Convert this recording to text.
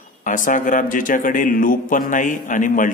असा ग्राफ ज्याच्याकडे लूप पण नाही आणि.